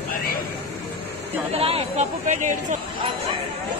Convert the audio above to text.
Cup पे 150।